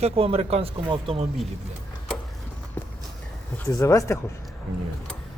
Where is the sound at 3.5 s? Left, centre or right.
Centre.